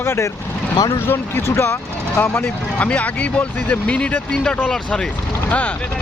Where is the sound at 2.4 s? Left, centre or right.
Left.